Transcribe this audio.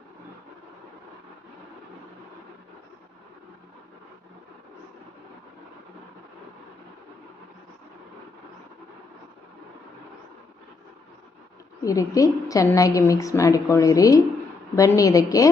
ಈ ರೀತಿ ಚೆನ್ನಾಗಿ ಮಿಕ್ಸ್ ಮಾಡಿಕೊಳ್ಳಿರಿ. ಬನ್ನಿ, ಇದಕ್ಕೆ.